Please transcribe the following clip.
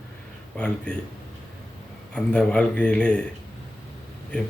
வாழ்க்கை. அந்த வாழ்க்கையிலே.